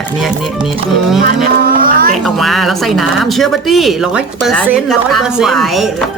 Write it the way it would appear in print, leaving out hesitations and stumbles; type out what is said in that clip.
เนี่ย แกะออกมาแล้วใส่น้ำเชื่อบัดดี้100% 100% ไว้แล้ว